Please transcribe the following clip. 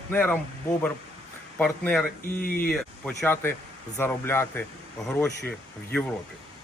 Партнером Бобер Партнер і почати заробляти гроші в Європі.